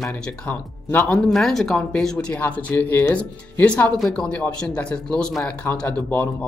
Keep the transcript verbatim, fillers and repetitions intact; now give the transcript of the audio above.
Manage account. Now on the manage account page, what you have to do is you just have to click on the option that says close my account at the bottom of